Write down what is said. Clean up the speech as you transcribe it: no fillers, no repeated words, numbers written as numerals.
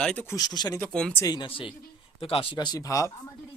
তাই তো খুসখুসানি তো কমছেই না, সেই তো কাশি কাশি ভাব।